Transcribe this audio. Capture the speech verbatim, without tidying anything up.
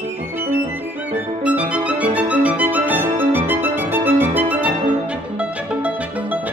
(no speech)